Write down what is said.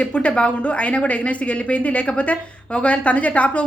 చెప్పుంటే బాగుండు. అయినా కూడా ఎగ్నెస్ట్కి వెళ్ళిపోయింది. లేకపోతే ఒకవేళ తనుజ టాప్లో.